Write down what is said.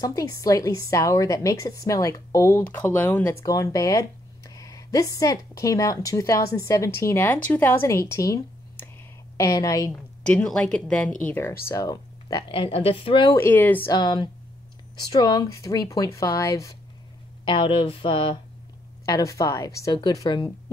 Something slightly sour that makes it smell like old cologne that's gone bad. This scent came out in 2017 and 2018, and I didn't like it then either. So that, and the throw is strong, 3.5 out of 5. So good for a